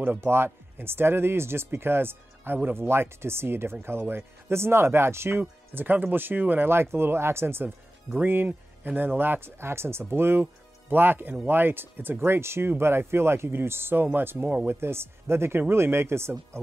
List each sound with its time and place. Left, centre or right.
0.2 s speech: right
5.4 s speech: right